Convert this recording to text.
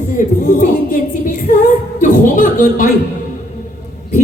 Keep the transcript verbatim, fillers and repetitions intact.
ใจเย็นๆสิไหมคะ เจ้าของมากเกินไป